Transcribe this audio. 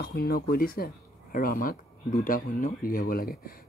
শূন্য কৈ দিছে আৰু আমাক দুটা শূন্য উলিয়াব লাগে।